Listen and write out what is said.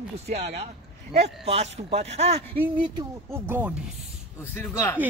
Do Ceará. É fácil, compadre. Ah, imita o Gomes. O Ciro Gomes.